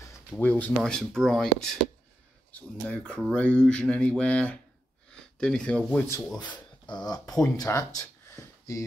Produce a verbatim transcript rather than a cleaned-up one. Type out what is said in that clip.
The wheels are nice and bright, sort of no corrosion anywhere. The only thing I would sort of uh, point at is